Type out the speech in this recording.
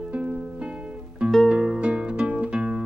(no speech)